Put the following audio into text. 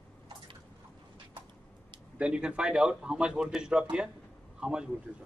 Then you can find out how much voltage drop here, how much voltage drop.